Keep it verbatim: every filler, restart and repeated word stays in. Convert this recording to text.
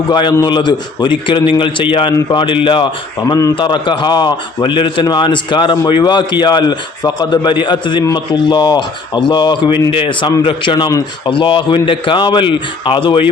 എന്നുള്ളത് ഒരിക്കലും നിങ്ങൾ ചെയ്യാൻ പാടില്ല. ഫമൻ തറക്കഹ, വല്ലൊരുത്തനും ആ നിസ്കാരം ഒഴിവാക്കിയാൽ, ഫഖദ് ബരിഅത് ദിമ്മത്തുല്ലാഹ്, അള്ളാഹുവിന്റെ സംരക്ഷണം, അള്ളാഹുവിന്റെ കാവൽ അത്.